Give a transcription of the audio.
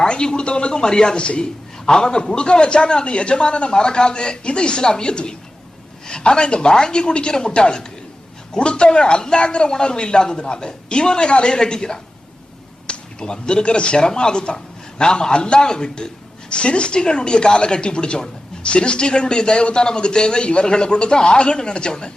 வாங்கி கொடுத்தவனுக்கும் மரியாதை செய், அவனை கொடுக்க வச்சானே அந்த எஜமானனை மறக்காதே. இது இஸ்லாமிய தூய்மை. ஆனா இந்த வாங்கி குடிக்கிற முட்டாளுக்கு கொடுத்தவன் அல்லாங்கிற உணர்வு இல்லாததுனால இவனை காலையை கட்டிக்கிறான். இப்ப வந்திருக்கிற சிரமம் அதுதான். நாம அல்லாவை விட்டு சிருஷ்டிகளுடைய காலை கட்டி பிடிச்ச உடனே, சிருஷ்டிகளுடைய தயவு தான் நமக்கு தேவை, இவர்களை கொண்டு தான் ஆகணும்னு நினைச்ச உடனே.